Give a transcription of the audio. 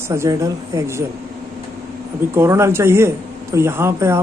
Sagittal, axial. अभी coronal चाहिए तो यहाँ पे आप।